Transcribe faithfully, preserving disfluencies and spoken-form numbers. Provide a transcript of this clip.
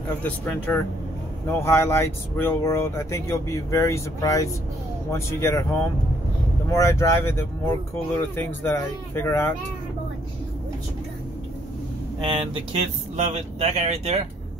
Of the Sprinter. No highlights, real world. I think you'll be very surprised once you get it home. The more I drive it, the more cool little things that I figure out. And the kids love it. That guy right there.